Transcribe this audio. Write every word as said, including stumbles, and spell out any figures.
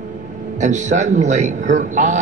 And suddenly her